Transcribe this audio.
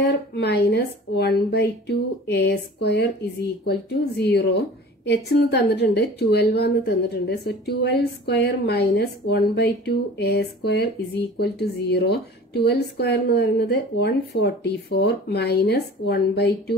Minus 1 by 2 a square is equal to 0. H എന്ന് തന്നിട്ടുണ്ട്, 12 എന്ന് തന്നിട്ടുണ്ട്. So 12 square minus 1 by 2 a square is equal to 0. 12 square എന്ന് പറയുന്നത് 144 minus 1 by 2.